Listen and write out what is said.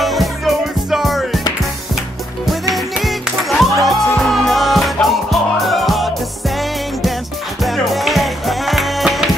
So sorry. With an equal opportunity for all to sing, dance, and clap their hands.